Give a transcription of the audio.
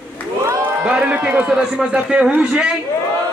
Barulho quem gostou das rimas da Ferrugem.